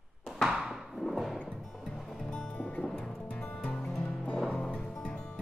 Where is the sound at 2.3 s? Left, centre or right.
Left.